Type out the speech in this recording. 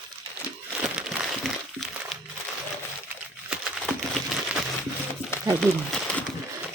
ใต้ดิน